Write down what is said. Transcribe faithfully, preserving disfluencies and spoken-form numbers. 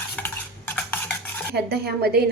ह्या दह्यामध्ये.